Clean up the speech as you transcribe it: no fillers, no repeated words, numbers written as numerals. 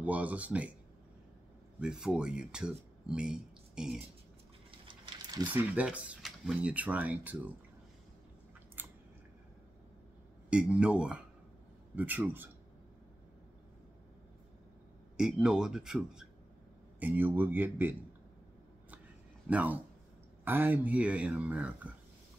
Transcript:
Was a snake before you took me in. You see, that's when you're trying to ignore the truth. Ignore the truth, and you will get bitten. Now, I'm here in America.